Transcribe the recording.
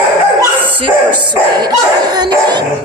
Super sweet. Hi, honey.